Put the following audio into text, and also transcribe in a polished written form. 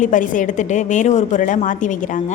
பரிசை எடுத்துட்டு வேறு ஒரு பொருளை மாற்றி வைக்கிறாங்க.